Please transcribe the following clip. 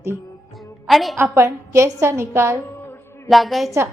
आणि आपण केसचा निकाल लागायचा.